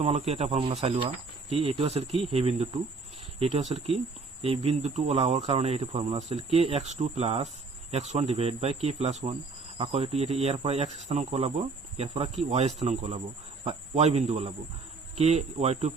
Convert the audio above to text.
তোমালোকে এটা ফৰ্মুলা চাই লোৱা কি এইটো আছিল কি সেই বিন্দুটো, এইটো আছিল কি এই বিন্দুটো ওলাবৰ কাৰণে এইটো ফৰ্মুলা আছিল k x2 plus x1 divide by k plus 1। আকৌ এইটো ইয়াৰ পৰা এক্স স্থানাংক ওলাব, ইয়াৰ পৰা কি ৱাই স্থানাংক ওলাব বা ৱাই বিন্দু ওলাব, k y2।